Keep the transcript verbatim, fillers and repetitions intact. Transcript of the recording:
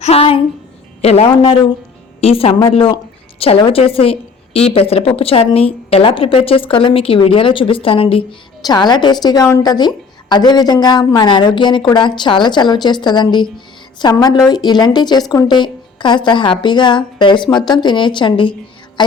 Hi, ఎలా ఉన్నారు? ఈ సమ్మర్లో చలవ చేసే ఈ పెసరపప్పు చారుని ఎలా ప్రిపేర్ చేసుకోవాలో మీకు ఈ వీడియోలో చూపిస్తానండి. చాలా టేస్టీగా ఉంటుంది. అదేవిధంగా మన ఆరోగ్యాన్ని కూడా చాలా చలవ చేస్తుందండి. సమ్మర్లో ఇలాంటివి చేసుకుంటే కాస్త హ్యాపీగా రైస్ మొత్తం తినేయచ్చండి.